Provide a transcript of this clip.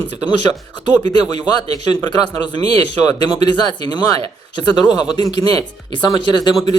Тому що хто піде воювати, якщо він прекрасно розуміє, що демобілізації немає, що це дорога в один кінець, і саме через демобілізацію.